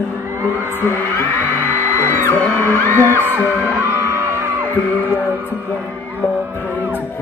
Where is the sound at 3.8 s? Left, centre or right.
Right.